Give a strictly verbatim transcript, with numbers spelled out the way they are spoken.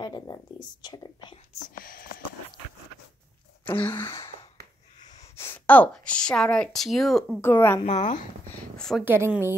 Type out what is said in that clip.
And then these checkered pants. Oh, shout out to you, Grandma, for getting me.